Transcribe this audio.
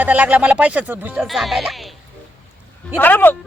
आता लागला मला पैशाचं भूषण सांगायला. अरे मग.